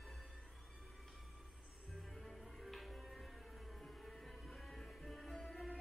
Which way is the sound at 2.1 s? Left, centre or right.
Centre.